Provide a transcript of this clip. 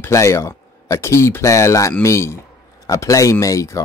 Player, a key player like me, a playmaker.